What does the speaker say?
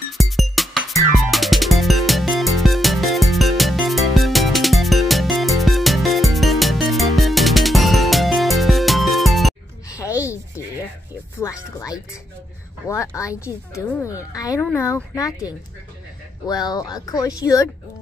Hey dear, your flashlight. What are you doing? I don't know. Nothing. Well, of course you're.